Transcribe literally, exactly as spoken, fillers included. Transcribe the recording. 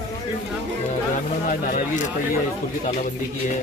ग्रामीणों ने आज नाराजगी जताई है, स्कूल की तालाबंदी की है।